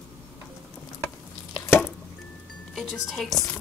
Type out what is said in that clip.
It just takes